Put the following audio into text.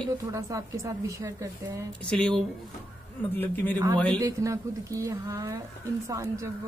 तो थोड़ा सा आपके साथ भी शेयर करते हैं, इसलिए वो मतलब कि मेरे मोबाइल देखना खुद की। हाँ, इंसान जब।